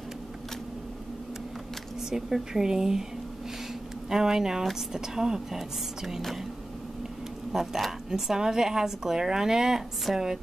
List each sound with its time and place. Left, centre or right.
2.0 s speech: centre
4.1 s speech: centre
7.5 s speech: centre
8.1 s speech: centre